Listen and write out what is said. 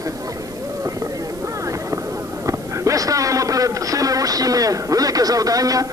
Ми ставимо перед цими учнями велике завдання.